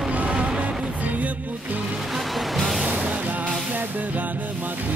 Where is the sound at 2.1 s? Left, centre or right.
Centre.